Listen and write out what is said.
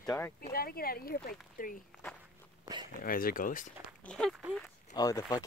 Dark. We gotta get out of here by 3. Is there a ghost? Yes, bitch. Oh, the fuck.